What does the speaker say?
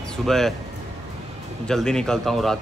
सुबह जल्दी निकलता हूँ, रात।